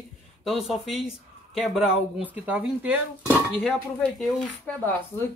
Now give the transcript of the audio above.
Então eu só fiz quebrar alguns que estavam inteiros e reaproveitei os pedaços aqui.